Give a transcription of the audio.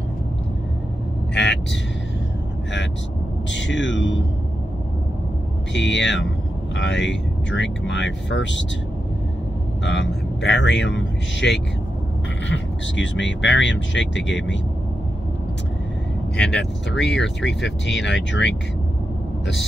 At 2 p.m. I drink my first barium shake. Excuse me, barium shake they gave me. And at 3 or 3:15, I drink the